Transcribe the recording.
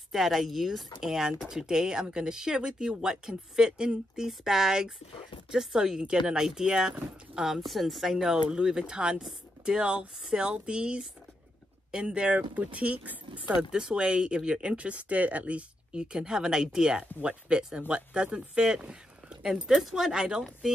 That I use, and today I'm going to share with you what can fit in these bags, just so you can get an idea. Since I know Louis Vuitton still sell these in their boutiques, so this way if you're interested, at least you can have an idea what fits and what doesn't fit. And this one, I don't think